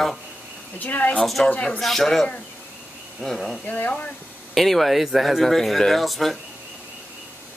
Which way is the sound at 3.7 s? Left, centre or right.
Left.